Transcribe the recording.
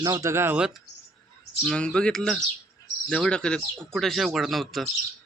नव्हतं गावात. मग बघितलं, लय हुडकलं, कुठं शेवगाड नव्हतं.